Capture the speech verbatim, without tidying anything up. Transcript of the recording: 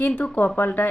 কিন্তু কপালটা।